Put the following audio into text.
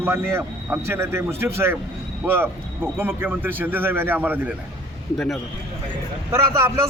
माननीय आमचे नेते मुश्रीफ साहेब व उपमुख्यमंत्री शिंदेसाहेब यांनी आम्हाला दिलेला आहे. धन्यवाद. तर आता आपल्या.